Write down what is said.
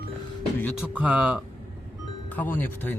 유투카 카본이 붙어 있는.